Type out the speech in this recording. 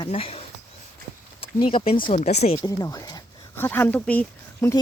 นะ นี่ก็เป็นสวนเกษตรด้วยพี่น้อง เขาทำทุกปีบางที